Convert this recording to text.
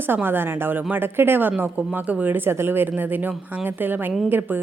സമാധാനം ഉണ്ടാവുമല്ലോ. ഉമ്മ ഇടയ്ക്കിടെ വന്ന് നോക്കും. ഉമ്മാക്ക് വീട് ചെതൽ വരുന്നതിനും അങ്ങനത്തെ എല്ലാം ഭയങ്കര.